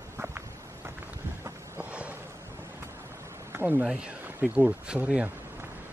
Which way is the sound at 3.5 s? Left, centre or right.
Right.